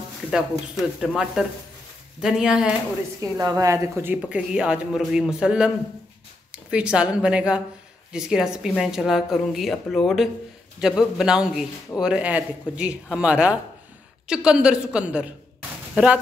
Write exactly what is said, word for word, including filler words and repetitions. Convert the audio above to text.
कितना खूबसूरत टमाटर, धनिया है। और इसके अलावा है देखो जी पकेगी आज मुर्गी मुसल्लम, फिश सालन बनेगा, जिसकी रेसिपी मैं इंशाअल्लाह करूँगी अपलोड जब बनाऊँगी। और ए देखो जी हमारा चुकंदर सुकंदर। रात।